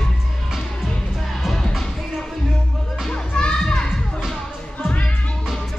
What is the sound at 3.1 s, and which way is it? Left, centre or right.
Music, left.